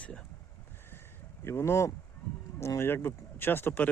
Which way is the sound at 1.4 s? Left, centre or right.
Left.